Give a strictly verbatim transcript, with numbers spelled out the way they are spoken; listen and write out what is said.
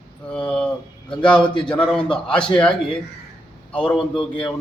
ಆ, ಗಂಗಾವತಿ ಜನರ ಒಂದು ಆಶೆಯಾಗಿ ಅವರ ಒಂದು ಗೆ.